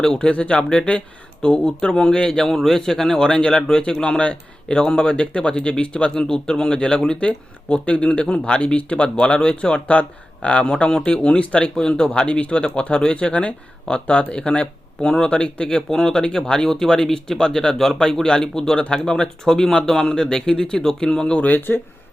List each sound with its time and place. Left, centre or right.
0.0 s speech: centre
0.3 s speech: left
21.3 s speech: left